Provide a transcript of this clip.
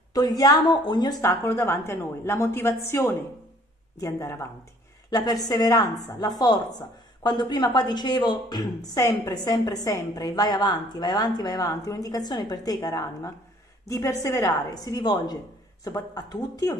Togliamo ogni ostacolo davanti a noi, la motivazione di andare avanti, la perseveranza, la forza. Quando prima qua dicevo sempre, sempre, sempre, vai avanti, vai avanti, vai avanti, un'indicazione per te, cara anima, di perseverare, si rivolge a tutti.